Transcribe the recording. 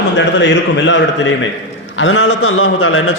அந்த இடத்துல இருக்கும் எல்லா இடத்துலையுமே. அதனால தான் அல்லாஹ் தாலா என்ன